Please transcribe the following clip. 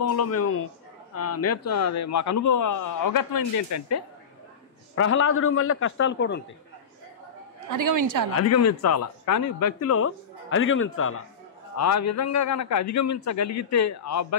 అనుభవంలో మేము మాకు అనుభవం అవగతమైంది ఏంటంటే, ప్రహ్లాదుడు మళ్ళీ కష్టాలు కూడా ఉంటాయి, అధిగమించాల, కానీ భక్తిలో అధిగమించాల. ఆ విధంగా కనుక అధిగమించగలిగితే ఆ భక్తి.